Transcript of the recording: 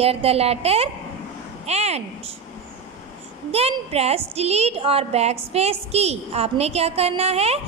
The letter and then press delete और backspace की। आपने क्या करना है?